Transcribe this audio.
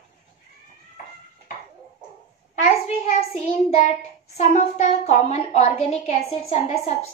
As we have seen that some of the common organic acids and the